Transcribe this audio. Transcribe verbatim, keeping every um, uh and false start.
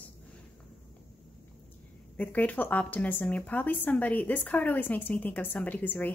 With grateful optimism, you're probably somebody, this card always makes me think of somebody who's very